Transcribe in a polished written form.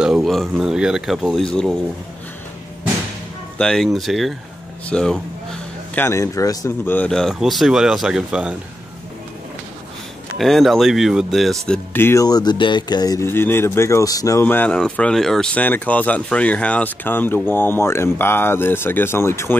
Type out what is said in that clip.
So and then we got a couple of these little things here. So kind of interesting, but we'll see what else I can find. And I'll leave you with this, the deal of the decade. If you need a big old snowman out in front of, or Santa Claus out in front of your house, come to Walmart and buy this. I guess only 20.